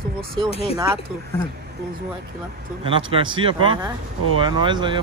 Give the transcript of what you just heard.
Você, o Renato, os moleques lá, tudo. Renato Garcia, pá? Aham. Ô, é nóis aí.